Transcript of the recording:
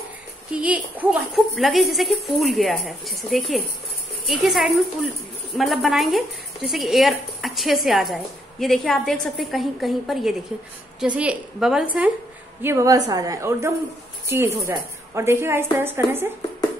कि ये खूब खूब लगे जैसे कि फूल गया है। जैसे देखिए एक ही साइड में फूल मतलब बनाएंगे जैसे कि एयर अच्छे से आ जाए। ये देखिए आप देख सकते हैं कहीं कहीं पर, ये देखिए जैसे ये बबल्स हैं, ये बबल्स आ जाए और एकदम चेंज हो जाए। और देखिएगा इस तरह से करने से।